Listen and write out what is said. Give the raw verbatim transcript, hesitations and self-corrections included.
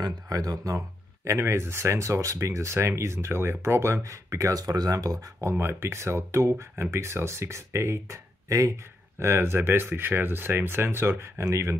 I don't know. Anyways, the sensors being the same isn't really a problem, because for example on my Pixel two and Pixel six eight A, uh, they basically share the same sensor, and even